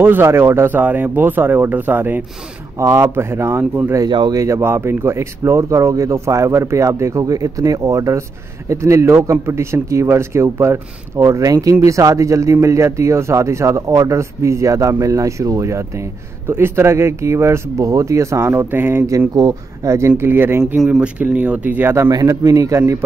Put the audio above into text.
बहुत सारे ऑर्डर्स आ रहे हैं, बहुत सारे ऑर्डर्स आ रहे हैं। आप हैरान कुन रह जाओगे जब आप इनको एक्सप्लोर करोगे। तो फाइवर पे आप देखोगे इतने ऑर्डर्स, इतने लो कंपटीशन कीवर्ड्स के ऊपर, और रैंकिंग भी साथ ही जल्दी मिल जाती है और साथ ही साथ ऑर्डर्स भी ज़्यादा मिलना शुरू हो जाते हैं। तो इस तरह के कीवर्ड्स बहुत ही आसान होते हैं जिनके लिए रैंकिंग भी मुश्किल नहीं होती, ज़्यादा मेहनत भी नहीं करनी।